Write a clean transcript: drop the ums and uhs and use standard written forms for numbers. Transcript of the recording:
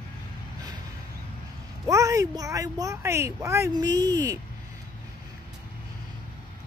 Why, why, why? Why me?